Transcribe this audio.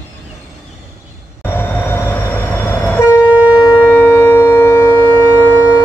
(no speech)